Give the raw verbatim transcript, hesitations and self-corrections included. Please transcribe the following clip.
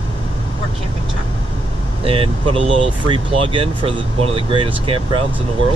Work camping truck. And put a little free plug in for the, one of the greatest campgrounds in the world.